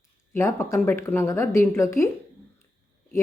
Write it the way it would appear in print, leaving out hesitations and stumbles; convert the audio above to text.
ఇలా పక్కన పెట్టుకున్నాం కదా, దీంట్లోకి.